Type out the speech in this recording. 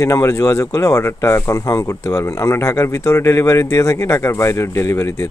সেই নাম্বারে যোগাযোগ করলে অর্ডারটা কনফার্ম করতে পারবেন। আমরা ঢাকার ভিতরে ডেলিভারি দিয়ে থাকি, ঢাকার বাইরেও ডেলিভারি দিয়ে।